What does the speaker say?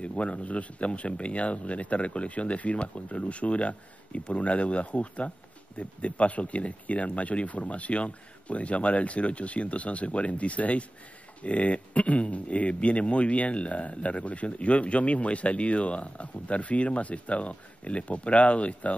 Bueno, nosotros estamos empeñados en esta recolección de firmas contra la usura y por una deuda justa. De paso, quienes quieran mayor información pueden llamar al 0800 11 46. Viene muy bien la recolección. Yo mismo he salido a juntar firmas, he estado en el Expo Prado, he estado